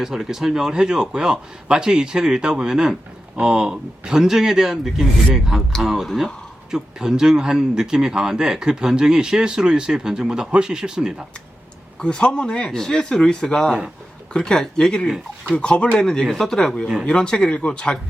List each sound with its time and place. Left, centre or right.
0.0 s speech: centre
6.7 s speech: centre
11.9 s speech: centre